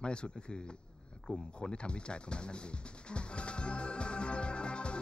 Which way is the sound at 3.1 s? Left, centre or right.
Left.